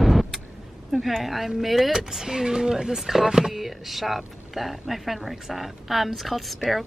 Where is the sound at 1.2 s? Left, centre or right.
Centre.